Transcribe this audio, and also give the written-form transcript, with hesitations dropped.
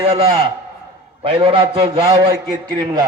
झाला. पैलवानाचं गाव आहे केतकी निमगाव.